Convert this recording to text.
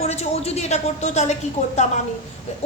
করেছে, ও যদি এটা করতো তাহলে কি করতাম আমি।